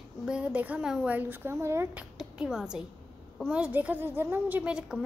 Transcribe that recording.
मैंने देखा, मैं मोबाइल यूज़ करा, मुझे ठक ठक की आवाज़ आई और मैंने देखा तो इधर ना मुझे मेरे कमरे।